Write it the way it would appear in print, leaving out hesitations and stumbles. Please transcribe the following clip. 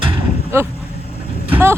Oh. Oh.